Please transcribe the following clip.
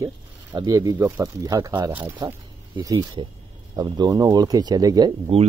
अभी अभी जो पपीहा खा रहा था इसी से। अब दोनों उड़ के चले गए।